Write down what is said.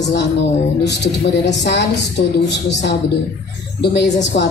Lá no Instituto Moreira Salles, todo último sábado do mês às 4.